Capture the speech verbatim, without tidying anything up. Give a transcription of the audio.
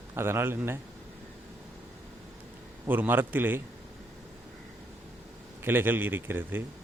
அதனால் என்ன? ஒரு மரத்திலே கிளைகள் இருக்கிறது.